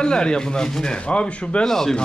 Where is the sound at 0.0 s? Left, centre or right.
Left.